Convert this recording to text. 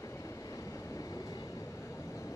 (no speech)